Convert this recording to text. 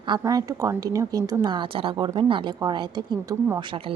আপনারা একটু কন্টিনিউ কিন্তু নাড়াচাড়া করবেন, নাহলে কড়াইতে কিন্তু মশলাটা।